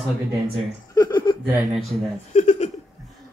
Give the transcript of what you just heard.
A good dancer. Did I mention that?